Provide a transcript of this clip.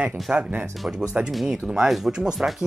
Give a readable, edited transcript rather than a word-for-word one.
Quem sabe, né? Você pode gostar de mim e tudo mais. Vou te mostrar que